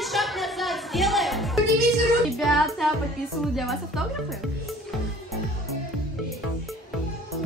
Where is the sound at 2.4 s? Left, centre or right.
Centre.